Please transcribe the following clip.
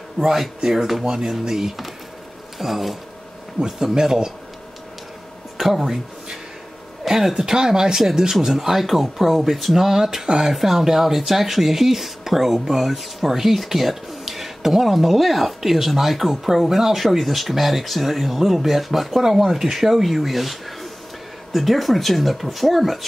right there, the one in the with the metal covering. And at the time I said this was an Eico probe. It's not. I found out it's actually a Heath probe. It's for a Heath kit. The one on the left is an Eico probe, and I'll show you the schematics in a little bit. But what I wanted to show you is the difference in the performance.